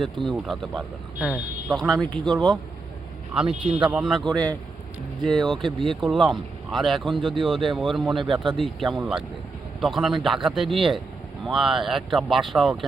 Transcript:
তুমি উঠাতে পারবে না। হ্যাঁ। তখন আমি কি করব? আমি চিন্তা ভাবনা করে যে ওকে বিয়ে করলাম, আর এখন যদি ওর মনে ব্যথা দিই কেমন লাগবে। তখন আমি ঢাকাতে নিয়ে একটা বাসা ওকে।